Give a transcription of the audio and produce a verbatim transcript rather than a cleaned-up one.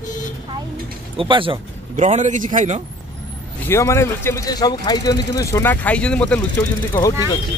ଉପାସ ଗ୍ରହଣରେ କିଛି ଖାଇନ? ଝିଅମାନେ ଲୁଚେଇ ଲୁଚେଇ ସବୁ ଖାଇଦିଅନ୍ତି, କିନ୍ତୁ ସୋନା ଖାଇଛନ୍ତି, ମୋତେ ଲୁଚଉଛନ୍ତି। ହଉ, ଠିକ ଅଛି।